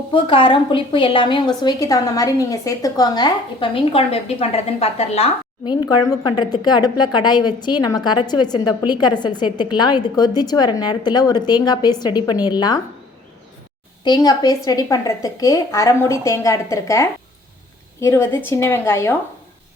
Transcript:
உப்பு, காரம், புளிப்பு எல்லாமே உங்கள் சுவைக்கு தகுந்த மாதிரி நீங்கள் சேர்த்துக்கோங்க. இப்போ மீன் குழம்பு எப்படி பண்ணுறதுன்னு பார்த்துடலாம். மீன் குழம்பு பண்ணுறதுக்கு அடுப்பில் கடாய் வச்சு நம்ம கரைச்சி வச்சிருந்த புளிக்கரைசல் சேர்த்துக்கலாம். இது கொதிச்சு வர நேரத்தில் ஒரு தேங்காய் பேஸ்ட் ரெடி பண்ணிடலாம். தேங்காய் பேஸ்ட் ரெடி பண்ணுறதுக்கு அரை மூடி தேங்காய் எடுத்திருக்கேன். 20 சின்ன வெங்காயம்.